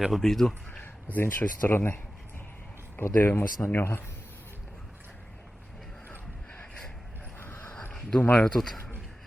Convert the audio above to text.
Я обійду з іншої сторони. Подивимось на нього. Думаю, тут.